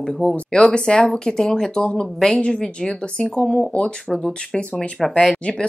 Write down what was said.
Ruby Rose, eu observo que tem um retorno bem dividido, assim como outros produtos, principalmente para pele, de